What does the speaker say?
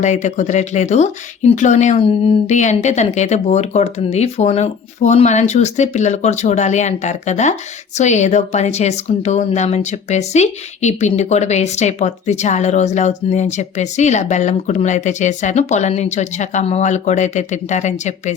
అయితే కుదరట్లేదు. ఇంట్లోనే ఉంది అంటే తనకైతే బోర్ కొడుతుంది. ఫోన్ మనం చూస్తే పిల్లలు కూడా చూడాలి అంటారు కదా. సో ఏదో ఒక పని చేసుకుంటూ ఉందామని చెప్పేసి ఈ పిండి కూడా వేస్ట్ అయిపోతుంది, చాలా రోజులు అవుతుంది అని చెప్పేసి ఇలా బెల్లం కుడుములు అయితే చేశాను. పొలం నుంచి వచ్చాక అమ్మ వాళ్ళు కూడా అయితే తింటారని చెప్పేసి.